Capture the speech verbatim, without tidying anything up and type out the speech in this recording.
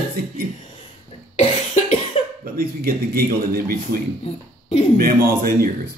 But at least we get the giggling in between. Mama's and yours.